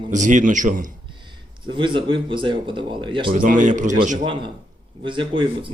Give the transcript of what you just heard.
Згідно чого? Ви заяву подавали. Я ж не знаю, я ж не Повідомлення про злочин. Ванга. Ви з якої?